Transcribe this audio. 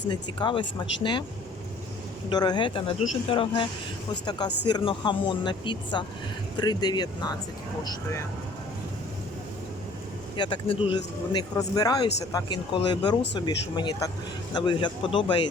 Цікаве, смачне, дороге та не дуже дороге. Ось така сирно-хамонна піца 3,19 коштує. Я так не дуже в них розбираюся, так інколи беру собі, що мені так на вигляд подобається.